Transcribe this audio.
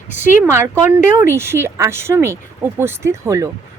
শ্রী মার্কণ্ডেয় ঋষির আশ্রমে উপস্থিত হলো।